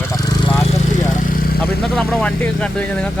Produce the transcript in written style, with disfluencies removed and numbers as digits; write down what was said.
കേട്ടോ, ബ്ലാക്ക് ആണ്. അപ്പോൾ ഇന്നത്തെ നമ്മുടെ വണ്ടിയൊക്കെ കണ്ടു കഴിഞ്ഞാൽ നിങ്ങൾക്ക്